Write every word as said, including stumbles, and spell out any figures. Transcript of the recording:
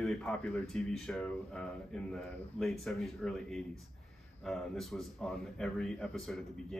Really popular T V show uh, in the late seventies, early eighties. Um, this was on every episode at the beginning.